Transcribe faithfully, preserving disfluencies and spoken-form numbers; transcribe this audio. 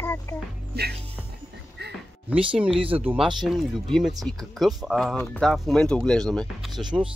Мислим ли за домашен любимец и какъв? А, да, в момента оглеждаме. Всъщност.